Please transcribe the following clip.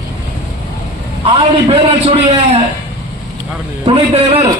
ஆரணி பேரூராட்சியுடைய துணைத் தலைவர்.